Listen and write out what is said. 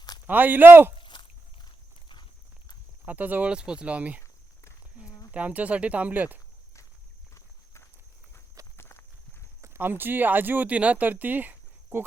हा इलो, आता जवळच पोचलो आम्ही. ते आमच्यासाठी थांबलेत. आमची आजी होती ना, तर ती.